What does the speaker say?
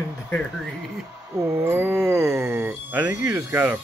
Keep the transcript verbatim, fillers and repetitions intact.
Legendary. Whoa. I think you just got a